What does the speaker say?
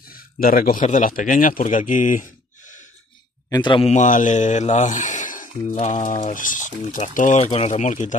De recoger de las pequeñas, porque aquí entra muy mal el tractor con el remolque y tal.